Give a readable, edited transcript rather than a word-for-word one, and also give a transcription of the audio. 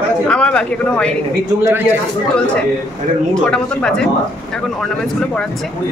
আমার বাকি এখনো হয়নি, চলছে। 6টা মতন বাজে, এখন অর্নামেন্টসগুলো পরাচ্ছে।